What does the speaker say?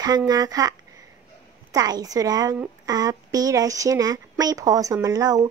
ခန်း 5 ၶႃႈ။ จ่าย ဆိုတာ ပေးတာ ရှင်းတာ ไม่พอ ဆို မလောက်။